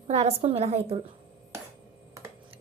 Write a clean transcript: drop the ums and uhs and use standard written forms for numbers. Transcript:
ஒரு அரை ஸ்பூன் மிளகாய்த்தூள்.